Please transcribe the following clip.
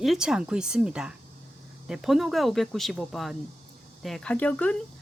잃지 않고 있습니다. 네, 번호가 595번. 네, 가격은